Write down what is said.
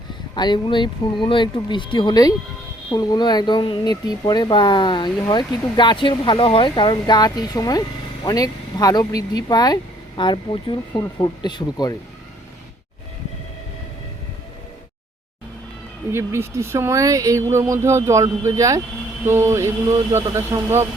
আর এগুলো, এই ফুলগুলো একটু বৃষ্টি হলেই ফুলগুলো একদম নেতিয়ে পড়ে বা ইয়ে হয়, কিন্তু গাছের ভালো হয়, কারণ গাছ এই সময় অনেক ভালো বৃদ্ধি পায় আর প্রচুর ফুল ফুটতে শুরু করে। এই যে বৃষ্টির সময় এইগুলোর মধ্যেও জল ঢুকে যায়, তো এগুলো যতটা সম্ভব।